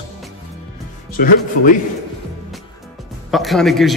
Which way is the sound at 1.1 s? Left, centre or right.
Left.